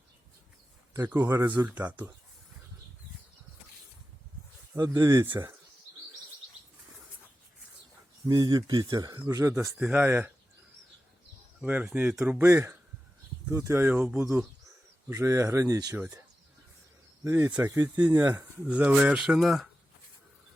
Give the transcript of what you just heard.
Такого результату. От дивіться. Мій Юпітер вже достигає верхньої труби. Тут я його буду вже і ограничувати. Дивіться, квітіння завершено.